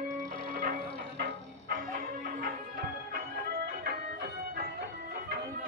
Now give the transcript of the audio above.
(no speech)